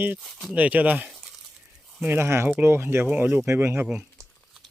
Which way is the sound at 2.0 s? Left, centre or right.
Right.